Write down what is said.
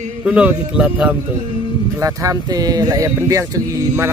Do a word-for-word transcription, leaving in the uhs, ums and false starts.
Kuno ki kelatham tu. Kelatham te la ya penbiang chugi.